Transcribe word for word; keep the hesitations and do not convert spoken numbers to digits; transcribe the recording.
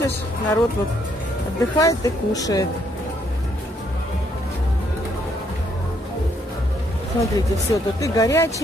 Народ вот отдыхает и кушает. Смотрите, все тут и горячее.